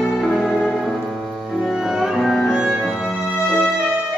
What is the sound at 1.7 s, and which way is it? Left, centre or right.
Music, centre.